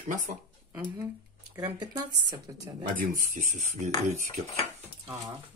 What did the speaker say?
Масла. Угу. Грамм 15 это у тебя, да? 11, если с этикетки. Ага.